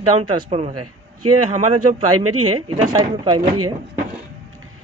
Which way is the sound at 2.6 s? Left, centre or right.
Centre.